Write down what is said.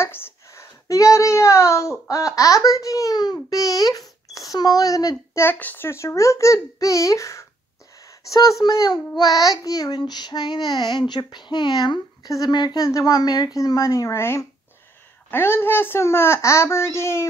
We got a Aberdeen beef, smaller than a Dexter. It's a real good beef. Sells money in Wagyu in China and Japan, because Americans, they want American money, right? Ireland has some Aberdeen.